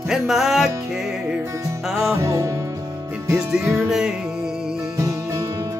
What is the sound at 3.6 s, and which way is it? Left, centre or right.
Music, right.